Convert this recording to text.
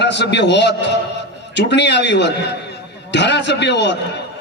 ધારાસભ્ય હોત, ચૂંટણી આવી હોત, ધારાસભ્ય હોત.